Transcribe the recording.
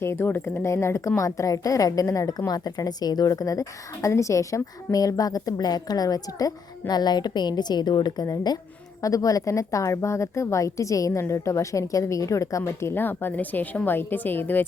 ചെയ്ത് കൊടുക്കുന്നുണ്ട്. അതിന് നടുക്ക് മാത്രമായിട്ട്, റെഡിന് നടുക്ക് മാത്രമായിട്ടാണ് ചെയ്ത് കൊടുക്കുന്നത്. അതിനുശേഷം മേൽഭാഗത്ത് ബ്ലാക്ക് കളർ വെച്ചിട്ട് നല്ലതായിട്ട് പെയിൻറ്റ് ചെയ്ത് കൊടുക്കുന്നുണ്ട്. അതുപോലെ തന്നെ താഴ്ഭാഗത്ത് വൈറ്റ് ചെയ്യുന്നുണ്ട് കേട്ടോ. പക്ഷേ എനിക്കത് വീഡിയോ എടുക്കാൻ പറ്റിയില്ല. അപ്പോൾ അതിനുശേഷം വൈറ്റ് ചെയ്ത്.